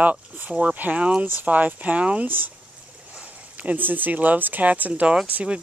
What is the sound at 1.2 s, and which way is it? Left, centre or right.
Speech, right.